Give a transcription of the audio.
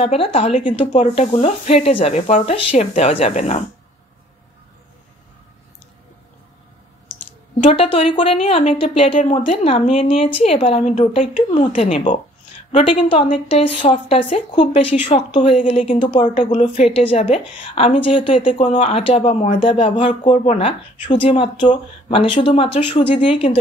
যাবে না, তাহলে কিন্তু পরোটাগুলো ফেটে যাবে, পরোটা শেপ দেওয়া যাবে না। ডোটা তৈরি করে নিয়ে আমি একটা প্লেটের মধ্যে নামিয়ে নিয়েছি। এবার আমি ডোটা একটু মথে নেব। ডোটা কিন্তু অনেকটাই সফট আছে, খুব বেশি শক্ত হয়ে গেলে কিন্তু পরোটাগুলো ফেটে যাবে। আমি যেহেতু এতে কোনো আটা বা ময়দা ব্যবহার করব না, শুধুমাত্র সুজি দিয়েই কিন্তু।